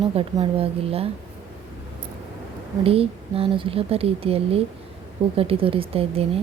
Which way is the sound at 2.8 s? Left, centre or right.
Right.